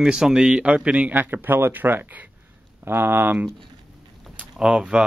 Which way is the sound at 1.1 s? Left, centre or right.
Right.